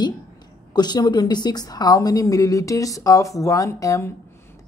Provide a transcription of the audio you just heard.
Question number 26, how many milliliters of 1 ml?